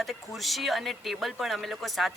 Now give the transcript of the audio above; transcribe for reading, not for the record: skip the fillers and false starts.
ખુરશી અને ટેબલ પણ અમે લોકો સાથે.